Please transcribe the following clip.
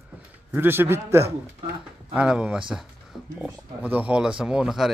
Yurishi bitta. Ana bo'lmasa. Xudo xohlasa, uni qarang.